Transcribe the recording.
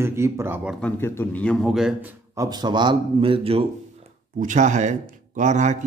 है कि परावर्तन के तो नियम हो गए। अब सवाल में जो पूछा है, कह रहा है कि।